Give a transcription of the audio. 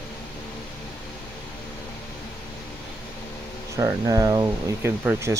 Start now. You can purchase.